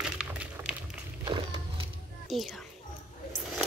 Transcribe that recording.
3.